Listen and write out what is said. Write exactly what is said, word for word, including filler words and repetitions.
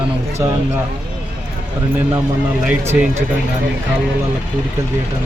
ఉత్సాహంగా మరి నిన్న మొన్న లైట్ చేయించడం కానీ, కాలువలలో పూడికలు తీయడం.